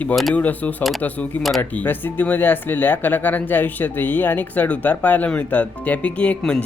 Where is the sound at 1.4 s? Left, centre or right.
Centre.